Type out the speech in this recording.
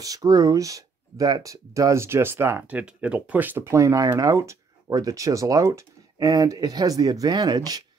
Screws that does just that. It'll push the plane iron out or the chisel out, and it has the advantage.